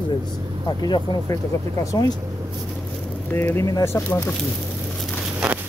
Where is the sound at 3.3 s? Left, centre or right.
Left.